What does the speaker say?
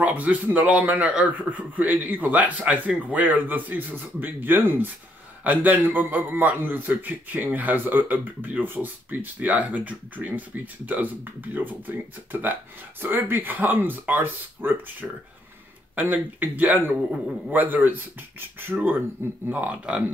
Proposition that all men are created equal. That's, I think, where the thesis begins. And then Martin Luther King has a beautiful speech, the I Have a Dream speech, does beautiful things to that. So it becomes our scripture. And again, whether it's true or not, I'm